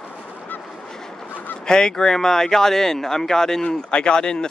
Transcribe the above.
Hey, Grandma, I got in. I got in the